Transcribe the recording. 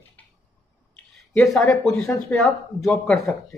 ये सारे पोजीशंस पे आप जॉब कर सकते हैं।